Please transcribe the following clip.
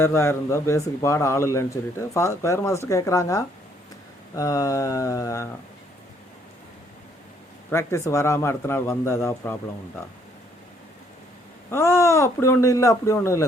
தான் இருந்தோம், பேஸுக்கு பாட ஆள் இல்லைன்னு சொல்லிட்டு கொயர் மாஸ்டர் கேட்குறாங்க, ப்ராக்டிஸ் வராமல் அடுத்த நாள் வந்தால் ஏதாவது ப்ராப்ளம் உண்டா? அப்படி ஒன்றும் இல்லை, அப்படி ஒன்றும் இல்லை.